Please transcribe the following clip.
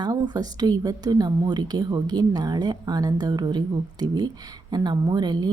ನಾವು ಫಸ್ಟು ಇವತ್ತು ನಮ್ಮೂರಿಗೆ ಹೋಗಿ ನಾಳೆ ಆನಂದ್ ಅವ್ರೂರಿಗೆ ಹೋಗ್ತೀವಿ. ನಮ್ಮೂರಲ್ಲಿ.